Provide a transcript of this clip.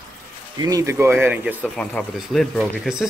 You need to go ahead and get stuff on top of this lid, bro, because this